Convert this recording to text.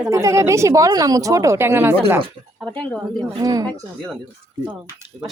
থেকে বেশি বড় না, ছোট ট্যাংরা মাছগুলা। আবার ট্যাংরা। হুম। দিয়ে দেন, দিয়ে দেন।